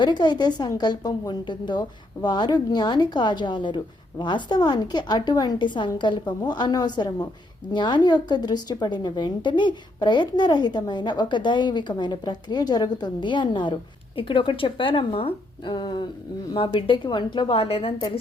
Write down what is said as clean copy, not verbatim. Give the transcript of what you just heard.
ఎవరికైతే సంకల్పం ఉంటుందో వారు జ్ఞాని కాజాలరు. వాస్తవానికి అటువంటి సంకల్పము అనవసరము. జ్ఞాని యొక్క దృష్టి పడిన వెంటనే ప్రయత్నరహితమైన ఒక దైవికమైన ప్రక్రియ జరుగుతుంది అన్నారు. ఇక్కడ ఒకటి చెప్పారమ్మా, మా బిడ్డకి ఒంట్లో బాగాలేదని తెలిసి.